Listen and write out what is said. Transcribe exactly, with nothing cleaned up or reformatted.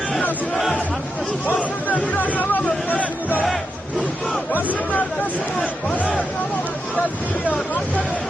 Basını biraz alalım basını da. Basın arkası. Basın.